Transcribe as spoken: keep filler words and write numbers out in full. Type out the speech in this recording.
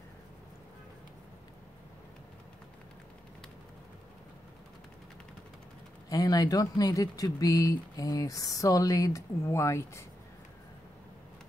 And I don't need it to be a solid white.